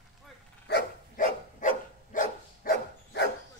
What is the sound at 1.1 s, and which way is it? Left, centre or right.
Dog, left.